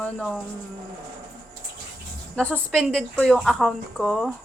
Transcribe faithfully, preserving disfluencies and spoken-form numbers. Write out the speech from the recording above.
Nung nasuspended po yung account ko.